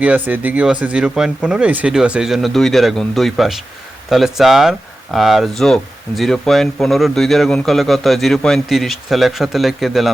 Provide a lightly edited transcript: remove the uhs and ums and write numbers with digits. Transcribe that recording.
আছে, এদিকেও আছে 0.15, এই সাইডেও আছে, এই জন্য 2 দ্বারা গুণ দুই পাশ। তাহলে 4 আর যোগ 0.15 2 দ্বারা গুণ করলে কত হয়? 0.30। তাহলে একসাথে লিখে দিলাম।